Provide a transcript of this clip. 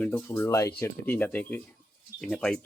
വീണ്ടും ഫുൾ അയച്ചെടുത്തിട്ട് ഇതിന്റെ അകത്തേക്ക് പിന്നെ പൈപ്പ്.